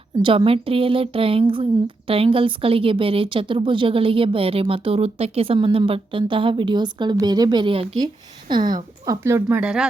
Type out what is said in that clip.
ಜಾಮೆಟ್ರಿಯಲ್ಲೇ ಟ್ರಯಾಂಗಲ್ಸ್ಗಳಿಗೆ ಬೇರೆ, ಚತುರ್ಭುಜಗಳಿಗೆ ಬೇರೆ ಮತ್ತು ವೃತ್ತಕ್ಕೆ ಸಂಬಂಧಪಟ್ಟಂತಹ ವಿಡಿಯೋಸ್ಗಳು ಬೇರೆ ಬೇರೆಯಾಗಿ ಅಪ್ಲೋಡ್ ಮಾಡ್ಯಾರ.